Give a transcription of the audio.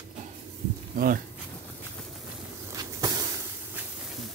Rồi.